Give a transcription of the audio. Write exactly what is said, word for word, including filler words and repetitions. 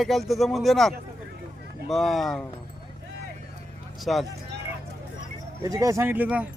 काल तर जमून देणार. बर, चालत. याची काय सांगितले तर?